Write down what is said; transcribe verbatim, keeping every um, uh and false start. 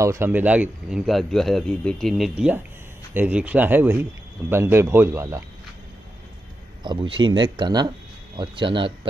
और सब मिला इनका जो है अभी बेटी ने दिया, एक रिक्शा है वही बंदर भोज वाला। अब उसी में कना और चना।